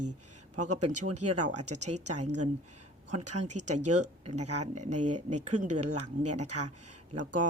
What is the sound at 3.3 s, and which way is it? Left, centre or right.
A woman's voice, right.